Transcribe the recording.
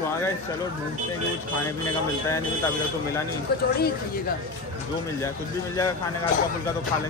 तो आ गए, चलो ढूंढते हैं कि कुछ खाने पीने का मिलता है नहीं मिलता। अभी तक तो मिला नहीं। कचौड़ी ही खाइएगा, जो मिल जाए, कुछ भी मिल जाएगा खाने का, हल्का फुल्का तो खा लेंगे।